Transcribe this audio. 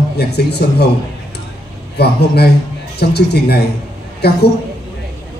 Nhạc sĩ Xuân Hùng. Và hôm nay trong chương trình này, ca khúc.